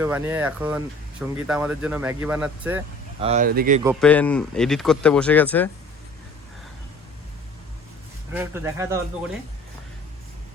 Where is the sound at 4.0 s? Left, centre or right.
Centre.